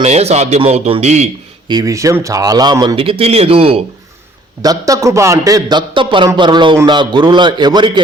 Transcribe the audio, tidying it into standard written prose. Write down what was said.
సాధ్యమవుతుంది. ఈ విషయం చాలామందికి తెలియదు. దత్తకృప అంటే దత్త పరంపరలో ఉన్న గురువుల ఎవరికి.